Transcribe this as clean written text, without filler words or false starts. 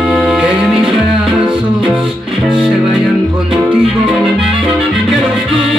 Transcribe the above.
Que mis brazos se vayan contigo, que los